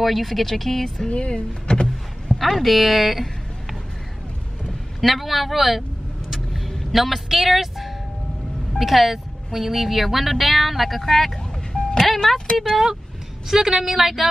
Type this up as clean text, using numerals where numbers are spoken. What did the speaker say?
Or you forget your keys? Yeah. I'm dead. Number one rule, no mosquitoes, because when you leave your window down like a crack, that ain't my seatbelt. She's looking at me like that.